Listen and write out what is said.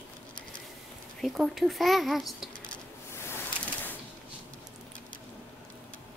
If you go too fast.